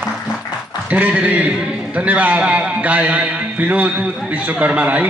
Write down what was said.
धेरै धेरै धन्यवाद गायक विनोद विश्वकर्मालाई।